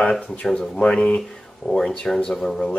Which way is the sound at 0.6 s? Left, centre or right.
Centre.